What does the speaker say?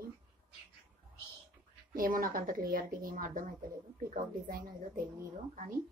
ఏమో నాకు అంత క్లియారిటీగా ఏమో అర్థమవుతలేదు. పీకాక్ డిజైన్ ఏదో తెలియదు కానీ.